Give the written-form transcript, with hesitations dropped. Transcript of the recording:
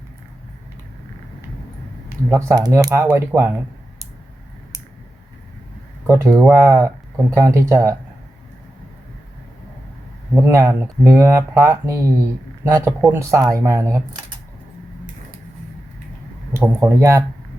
รักษาเนื้อพระไว้ดีกว่า ก็ถือว่าค่อนข้างที่จะ งดงามนะเนื้อพระนี่น่าจะพ่นทรายมานะครับ ผมขออนุญาต